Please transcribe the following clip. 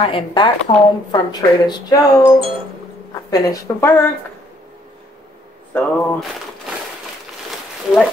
I am back home from Trader Joe. I finished the work. So let